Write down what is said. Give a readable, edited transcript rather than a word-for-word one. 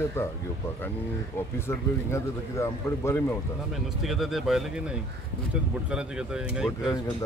येता घेवपाक आनी ऑफिसर बी हिंगाच येता, कित्याक आमचे कडेन बरें मेवता. ना, नुस्तें घेता ते भायले की नाही, तुमच्याच बोटकारांचे घेता हिंगा? बोटकारांचे घेता.